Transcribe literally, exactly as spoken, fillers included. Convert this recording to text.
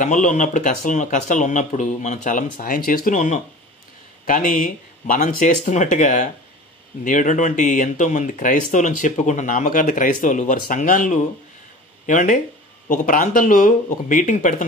శ్రమల్లో ఉన్నప్పుడు, కష్టాలు కష్టాలు ఉన్నప్పుడు మనం చాలామంది సహాయం చేస్తూనే ఉన్నాం. కానీ మనం చేస్తున్నట్టుగా నేడున్నటువంటి ఎంతోమంది క్రైస్తవులను చెప్పుకుంటున్న నామకార్థ క్రైస్తవులు వారి సంఘాలు ఏమండి, ఒక ప్రాంతంలో ఒక మీటింగ్ పెడుతున్నారు.